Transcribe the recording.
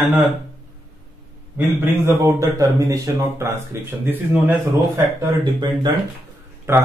Manner will brings about the termination of transcription. This is known as Rho factor dependent.